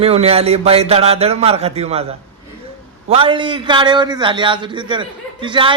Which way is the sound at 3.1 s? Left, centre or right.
Centre.